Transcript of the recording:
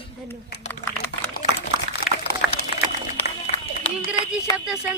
धन्यवाद. इंग्रजी शब्द.